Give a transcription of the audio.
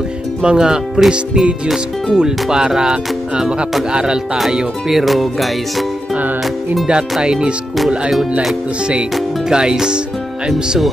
Mga prestigious school para makapag-aral tayo. Pero guys, in that tiny school, I would like to say, guys, I'm so